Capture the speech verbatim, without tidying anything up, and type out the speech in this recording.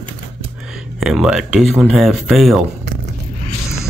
And but this one has failed.